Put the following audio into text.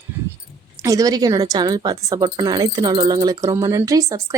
இது வரைக்கும் என்னோடய சேனல் பார்த்து சப்போர்ட் பண்ண அனைத்து நாள் உள்ளவங்களுக்கு ரொம்ப நன்றி. சப்ஸ்கிரைப்.